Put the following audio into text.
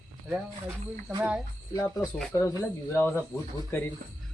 અરે રાજુભાઈ, તમે આયા? એટલે આપણા છોકરાઓ છે, એટલે બીવરાવો છે ભૂત ભૂત કરીને.